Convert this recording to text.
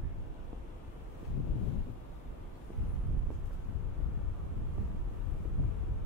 (no speech)